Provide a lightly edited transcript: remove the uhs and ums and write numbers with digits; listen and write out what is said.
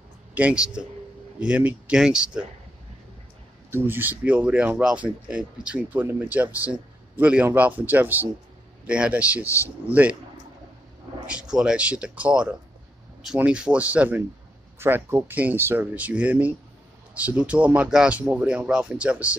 Gangster. You hear me? Gangster. Dudes used to be over there on Ralph and between Putnam and Jefferson. Really on Ralph and Jefferson, they had that shit lit. You should call that shit the Carter. 24/7 crack cocaine service. You hear me? Salute to all my guys from over there on Ralph and Jefferson.